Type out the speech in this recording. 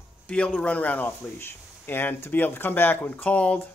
Be able to run around off leash and to be able to come back when called.